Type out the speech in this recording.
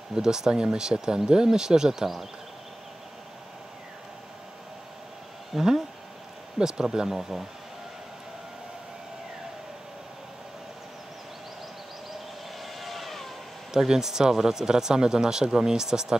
Wydostaniemy się tędy? Myślę, że tak. Mhm. Bezproblemowo. Tak więc co, wracamy do naszego miejsca startu.